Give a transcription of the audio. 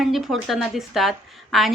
हंडी फोडताना दिसतात आणि.